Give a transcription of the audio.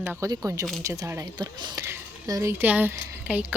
दाखवते कोणते कोणते झाड आहे. तर इथे काही.